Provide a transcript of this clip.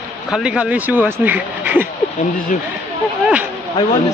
Khali khali shoe ase ne. Empty shoe. I want.